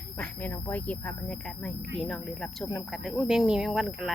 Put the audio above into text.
มาแม่น้องพลอยเก็บภาพบรรยากาศมาให้พี่น้องได้รับชมนำกันเด้ออุ้ยแมงมีแมงวันกันหลาย